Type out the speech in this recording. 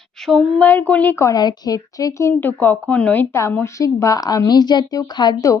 সোমবারগুলি করার ক্ষেত্রে কিন্তু কখনোই তামসিক বা আমিষ জাতীয় খাদ্য।